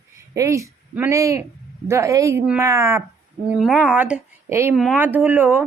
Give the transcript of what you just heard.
এই মানে এই মদ হলো।